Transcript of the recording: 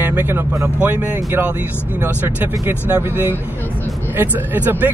And making up an appointment and get all these, you know, certificates and everything. Oh, I feel so good. It's a big